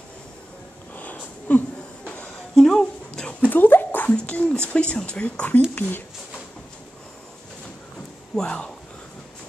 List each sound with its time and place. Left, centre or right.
0.9 s a sound: left; by 3.3 s centre
3.3 s dog: left
4.1 s speech: left
5.8 s speech: left
8.4 s speech: centre